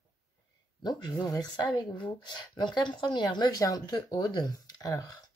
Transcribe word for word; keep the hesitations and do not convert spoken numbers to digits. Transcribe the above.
Donc, je vais ouvrir ça avec vous. Donc, la première me vient de Aude. Alors,